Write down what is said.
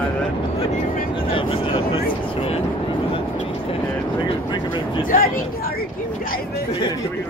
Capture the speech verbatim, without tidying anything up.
That. Do you remember that story? Sure. Yeah, we can, we can Don't encourage him, David. We can, we can.